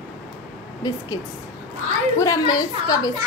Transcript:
Biscuits, पूरा mills का।